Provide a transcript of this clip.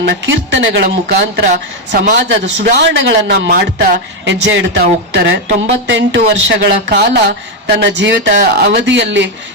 ಕೀರ್ತನೆಗಳ ಮುಖಾಂತರ ಸಮಾಜದ ಸುಧಾರಣೆಗಳನ್ನ ಮಾಡ್ತಾ ಹೆಜ್ಜೆ ಇಡ್ತಾ ಹೋಗ್ತಾರೆ. 98 ವರ್ಷಗಳ ಕಾಲ ತನ್ನ ಜೀವಿತ ಅವಧಿಯಲ್ಲಿ.